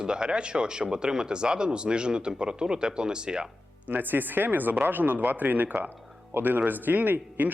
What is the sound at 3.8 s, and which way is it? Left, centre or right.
Speech, right.